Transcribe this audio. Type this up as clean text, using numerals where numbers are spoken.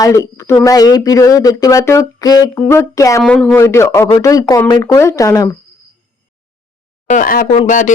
আর তোমরা এই ভিডিওতে দেখতে পাচ্ছ কেকগুলো কেমন হয়েছে, অবশ্যই কমেন্ট করে জানাবে। এখন বাজে।